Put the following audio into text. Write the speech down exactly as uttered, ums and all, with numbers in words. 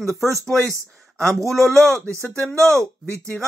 In the first place? Amru lo lo. They said to him, no.